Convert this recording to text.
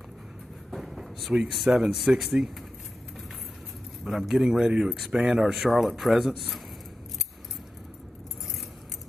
Suite 760. But I'm getting ready to expand our Charlotte presence.